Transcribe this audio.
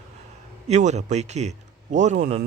ಇವರ ಪೈಕಿ ಓರ್ವನನ್ನು.